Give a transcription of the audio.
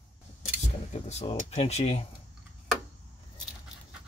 Just gonna give this a little pinchy.